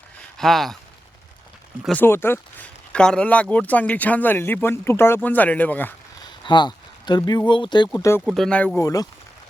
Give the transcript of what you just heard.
हां, कसं होतं, कारलं लागवड चांगली छान झालेली, पण तुटाळं पण झालेलं आहे बघा. हां, तर बी उगवतंय कुठं कुठं नाही उगवलं.